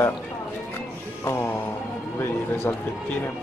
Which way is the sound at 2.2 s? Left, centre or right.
Left.